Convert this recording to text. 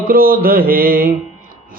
क्रोध हे.